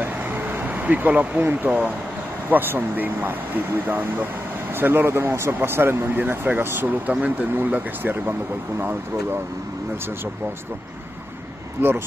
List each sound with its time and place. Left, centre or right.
0.0 s vehicle: right
2.5 s speech: right
11.8 s speech: right